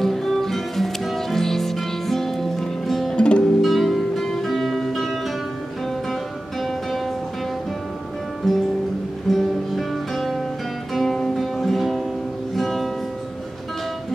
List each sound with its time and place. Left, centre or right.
0.0 s music: centre
3.2 s music: left
3.6 s music: centre
8.4 s music: centre
9.3 s guitar: centre
11.0 s music: centre